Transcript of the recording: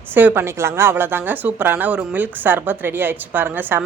Save பண்ணிக்கலாங்க. அவ்வளோதாங்க, சூப்பரான ஒரு மில்க் சர்பத் ரெடி ஆயிடுச்சு பாருங்கள். செம்ம.